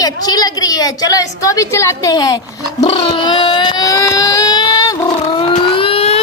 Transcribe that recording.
अच्छी लग रही है, चलो इसको भी चलाते हैं।